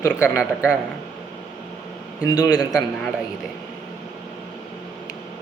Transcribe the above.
Uttara Karnataka ಹಿಂದುಳಿದಂಥ ನಾಡಾಗಿದೆ.